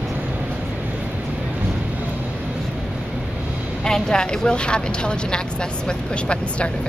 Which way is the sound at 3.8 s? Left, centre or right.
Centre.